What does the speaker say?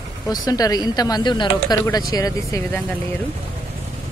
వస్తుంటారు. ఇంతమంది ఉన్నారు, ఒక్కరు కూడా చేరదీసే విధంగా లేరు.